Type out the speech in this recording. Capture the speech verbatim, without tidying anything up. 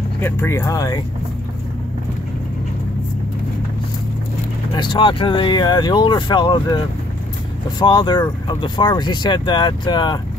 It's getting pretty high. I was talking to the uh, the older fellow, the the father of the farmers. He said that uh,